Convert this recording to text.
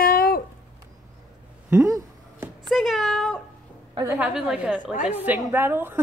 Out. Sing out. Are they having like a sing battle?